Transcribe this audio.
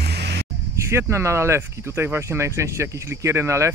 Świetna na nalewki. Tutaj właśnie najczęściej jakieś likiery, nalewki.